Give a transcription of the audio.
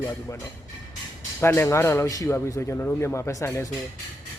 သွားပြီပေါ့နော်။ဘတ်နဲ့5000လောက်ရှိသွားပြီဆိုကျွန်တော်တို့မြန်မာပိုက်ဆံလဲဆိုရင်။